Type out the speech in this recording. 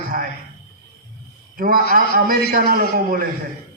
થાય. જો આ અમેરિકાના લોકો બોલે છે.